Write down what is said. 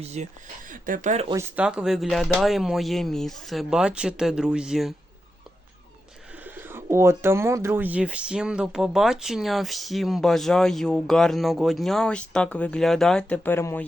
Тепер ось так виглядає моє місце. Бачите, друзі? О, тому, друзі, всім до побачення, всім бажаю гарного дня. Ось так виглядає тепер моє.